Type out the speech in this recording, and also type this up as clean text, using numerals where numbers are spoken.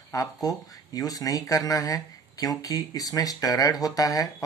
आपको यूज़ नहीं करना है, क्योंकि इसमें स्टेरॉयड होता है।